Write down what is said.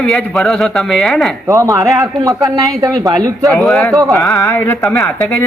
વ્યાજ ભરો છો તમે, હે ને? તો મારે આખું મકાન નહીં, તમે ભાલ્યું જ છે, જોવો તો કહો. હા, એટલે તમે હાથે કરીને.